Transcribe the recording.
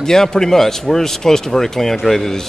Yeah, pretty much. We're as close to vertically integrated as